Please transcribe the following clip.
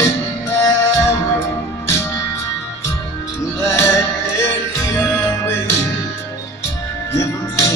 Highway to light their neon way. Give 'em.